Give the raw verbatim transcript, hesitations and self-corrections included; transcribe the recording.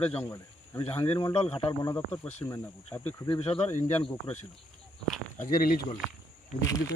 জঙ্গলে। আমি জাহাঙ্গীর মণ্ডল, ঘাটাল বন দপ্তর, পশ্চিম মেদিনীপুর। সাপটি খুবই বিষধর, ইন্ডিয়ান গোখরো ছিল। আজকে রিলিজ করলাম। এদিক ওদিক।